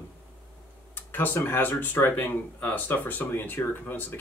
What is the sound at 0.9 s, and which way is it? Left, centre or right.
Speech, left.